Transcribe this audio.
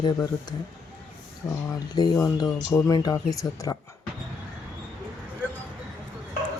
ಬರುತ್ತೆ. ಸೊ ಅಲ್ಲಿ ಒಂದು ಗೌರ್ಮೆಂಟ್ ಆಫೀಸ್ ಹತ್ರ.